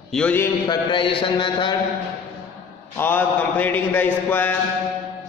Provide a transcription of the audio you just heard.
Using factorization method or completing the square.